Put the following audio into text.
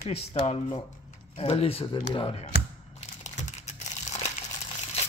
Cristallo. Bellissimo terminale.